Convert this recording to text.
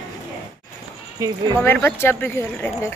वो मेरे बच्चे अब भी खेल रहे हैं, देख।